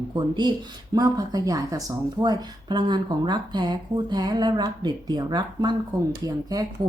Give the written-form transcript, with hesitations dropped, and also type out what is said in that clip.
คนที่เมื่อพขยายกับสองถ้วย พลังงานของรักแท้คู่แท้และรักเด็ดเดี่ยวรักมั่นคงเพียงแค่คุ